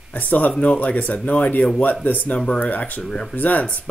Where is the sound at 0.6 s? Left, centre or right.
Left.